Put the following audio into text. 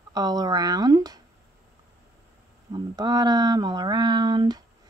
all around, on the bottom, all around.